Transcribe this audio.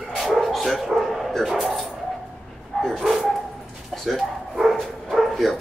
Sit. Here. Here. Sit. Heel.